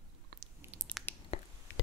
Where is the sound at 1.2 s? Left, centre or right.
Left.